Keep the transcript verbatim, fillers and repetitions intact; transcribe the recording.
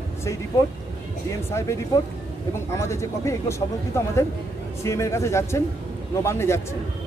সেই report, DM সাহেবের report এবং আমাদের যে কপি, এগুলো সব কিন্তু আমাদের সিএমের কাছে যাচ্ছেন, নবান্নে যাচ্ছেন।